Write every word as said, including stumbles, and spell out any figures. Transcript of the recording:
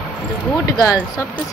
Good girl সব তো।